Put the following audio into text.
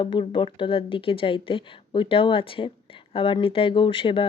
বাবুর বটতলার দিকে যাইতে, ওইটাও আছে। আবার নিতাই গৌর সেবা।